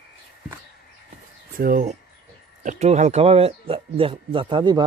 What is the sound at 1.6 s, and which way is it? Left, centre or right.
Speech, right.